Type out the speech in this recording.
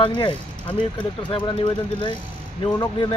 मागणी आहे. आम्ही कलेक्टर साहेबांना निवेदन दिलं आहे. निवडणूक निर्णय.